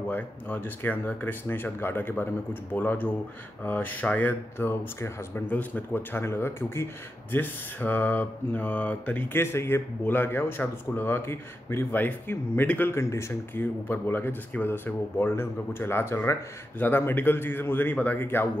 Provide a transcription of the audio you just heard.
हुआ है, जिसके अंदर क्रिस ने शायद गाडा के बारे में कुछ बोला जो शायद उसके husband will Smith को अच्छा नहीं लगा, क्योंकि जिस तरीके से ये बोला गया वो शायद उसको लगा कि मेरी वाइफ की मेडिकल कंडीशन के ऊपर बोला गया जिसकी वजह से वो बॉल्ड है, उनका कुछ इलाज चल रहा है। ज़्यादा मेडिकल चीज़ें मुझे नहीं पता कि क्या हुआ।